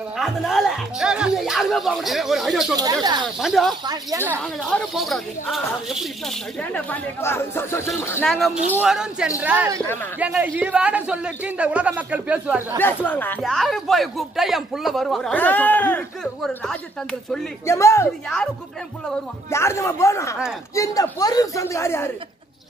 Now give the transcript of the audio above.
அதனால நீங்க யாருமே போக கூடாது. ஒரு ஐடியா சொல்றேன் பாண்டியா, நாங்க யாரும் போக கூடாது. எப்படி? நாங்க மூவரும் சென்றால் எங்களை இழிவான சொல்லுக்கு இந்த உலக மக்கள் பேசுவார்கள். பேசுவாங்க. யாரு போய் கூப்பிட்டா என் புள்ள வருவான். இதுக்கு ஒரு ராஜதந்திரம் சொல்லி யாரு கூப்பிட்டா என் புள்ள வருவான். யாரு நம்ம போனோம்? இந்த பொருள் சொந்தக்காரி யாரு?